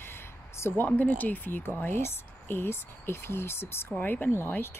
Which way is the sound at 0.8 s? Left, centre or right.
Left.